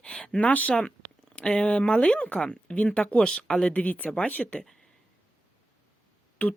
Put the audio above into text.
Наша малинка, він також, але дивіться, бачите, тут.